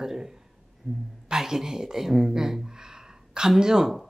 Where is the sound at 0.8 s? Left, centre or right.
Centre.